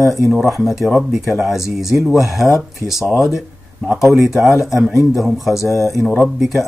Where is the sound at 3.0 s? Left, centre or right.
Left.